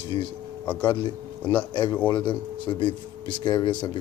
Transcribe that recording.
Views are godly, but not all of them. So be scarious and be.